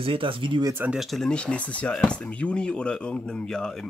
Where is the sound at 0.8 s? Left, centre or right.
Right.